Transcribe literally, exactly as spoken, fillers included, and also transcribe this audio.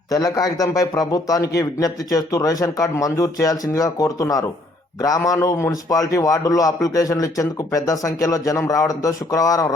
తెల్ల కాగితంపై ప్రభుత్వానికి విజ్ఞప్తి చేస్తూ రేషన్ కార్డు మంజూరు చేయాల్సిందిగా కోరుతున్నారు. గ్రామాలు, మున్సిపాలిటీ వార్డుల్లో అప్లికేషన్లు ఇచ్చేందుకు పెద్ద సంఖ్యలో జనం రావడంతో శుక్రవారం.